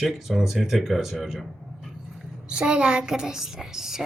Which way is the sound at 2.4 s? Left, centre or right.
Centre.